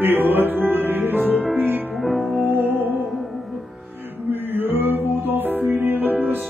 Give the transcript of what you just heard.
Et retourner les hôpitaux. Mieux vaut en finir de.